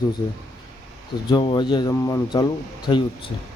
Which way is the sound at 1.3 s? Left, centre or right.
Centre.